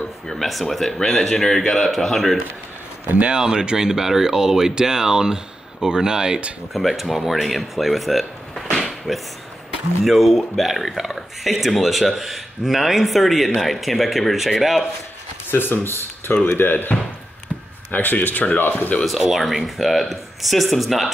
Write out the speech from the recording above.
We were messing with it. Ran that generator, got up to 100. And now I'm gonna drain the battery all the way down overnight. We'll come back tomorrow morning and play with it with no battery power. Hey, Demolitia, 9:30 at night. Came back over to check it out. System's totally dead. I actually just turned it off because it was alarming. The system's not